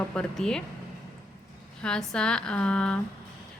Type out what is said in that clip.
वापरते आहे. हा असा.